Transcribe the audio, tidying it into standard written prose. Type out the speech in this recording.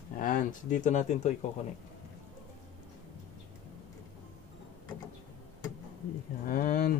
Yan. So, dito natin to i-connect. Yan.